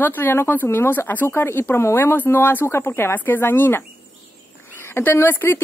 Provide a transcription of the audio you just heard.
Nosotros ya no consumimos azúcar y promovemos no azúcar porque además que es dañina. Entonces no es criticar.